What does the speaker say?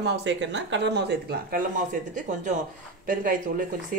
மாவு சேர்க்கணுன்னா கடலை மாவு சேர்த்துக்கலாம். கடலை மாவு சேர்த்துட்டு கொஞ்சம் பெருங்காயத்தூள், கொஞ்சம்.